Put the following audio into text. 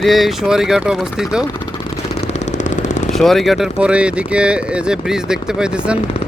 এই সোয়ারীঘাট অবস্থিত। সোয়ারীঘাটের পরে এদিকে এই যে ব্রিজ দেখতে পাইতেছেন,